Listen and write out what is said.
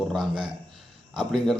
போடுறாங்க அப்படிங்கிறது.